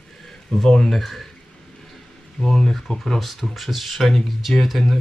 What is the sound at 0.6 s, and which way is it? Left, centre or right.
Speech, centre.